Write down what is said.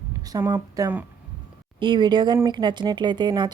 సమాప్తం. ఈ వీడియో కానీ మీకు నచ్చినట్లయితే నా